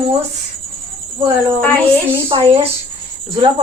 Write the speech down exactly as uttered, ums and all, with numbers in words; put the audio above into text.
মোষ, পায়েস। পায়েস, ঝুলা।